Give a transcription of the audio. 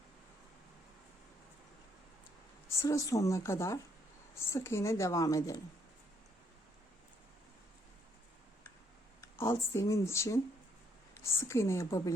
Sıra sonuna kadar sık iğne devam edelim. Alt zemin için sık iğne yapabiliriz.